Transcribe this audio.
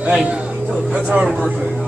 Thank you. That's hard work.